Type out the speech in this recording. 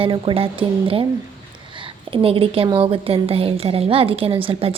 ಕೂಡ ತಿಂದರೆ ನೆಗಡಿ ಕೆಮ್ಮು ಹೋಗುತ್ತೆ ಅಂತ ಹೇಳ್ತಾರಲ್ವ, ಅದಕ್ಕೆ ನಾನು ಸ್ವಲ್ಪ.